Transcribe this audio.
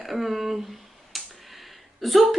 Zup.